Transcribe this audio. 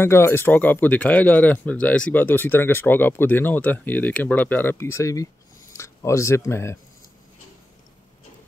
का स्टॉक आपको दिखाया जा रहा है, ज़ाहिर सी बात है उसी तरह का स्टॉक आपको देना होता है। ये देखें बड़ा प्यारा पीस है ये भी, और ज़िप में है।